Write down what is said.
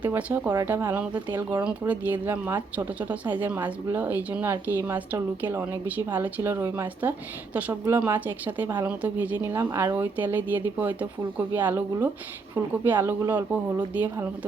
দেখতে পাচ্ছ কড়াইটা ভালো মতো তেল গরম করে দিয়ে দিলাম মাছ, ছোট ছোট সাইজের মাছগুলো, এই জন্য আর কি এই মাছটা লোকেল অনেক বেশি ভালো ছিল রুই মাছটা। তো সবগুলো মাছ একসাথে ভালো মতো ভেজে নিলাম। আর ওই তেলে দিয়ে দিব হয়তো ফুলকপি আলুগুলো। ফুলকপি আলুগুলো অল্প হলুদ দিয়ে ভালো মতো।